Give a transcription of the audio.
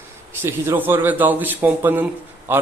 İşte hidrofor ve dalgıç pompanın